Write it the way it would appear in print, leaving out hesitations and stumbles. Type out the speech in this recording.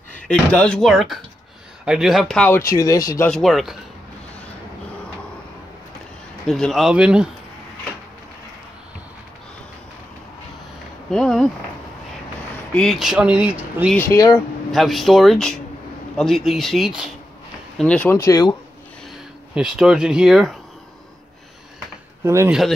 It does work. I do have power to this. It does work. There's an oven. Each on these here have storage on these seats, and this one too. There's storage in here, and then you have the